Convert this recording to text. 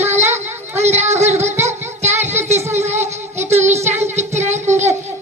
मला 15 ऑगस्ट बद्दल चार शब्द सांगणार आहे, ते तुम्ही शांततेने ऐकून घ्या.